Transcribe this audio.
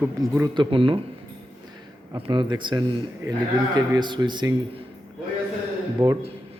খুব গুরুত্বপূর্ণ। আপনারা দেখছেন 11 kVA switching board.